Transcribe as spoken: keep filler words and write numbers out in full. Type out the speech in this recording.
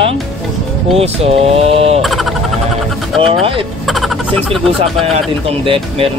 Puso. Puso. Alright. Since pinag-uusapan na natin tong deck, meron